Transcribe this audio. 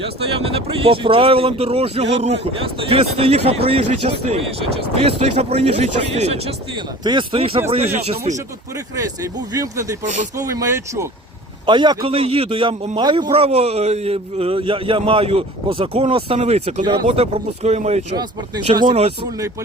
Я стояв не на проїжджій По правилам частині. дорожнього руху. Ти Я стояв не на стоїш на проїжджій частині. Ось проїжджа частина. Ти стоїш на проїжджій Ось проїжджа частині. частина. Тут Ти стоїш на проїжджій я стояв, тому частині. що тут перехрестя і був вімкнений проблисковий маячок. А я коли їду, я маю право, я маю по закону остановитися, коли працює проблисковий маячок. Транспортний засіб Червоного патрульної.